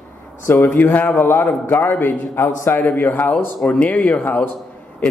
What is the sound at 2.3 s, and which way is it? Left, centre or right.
Speech, left.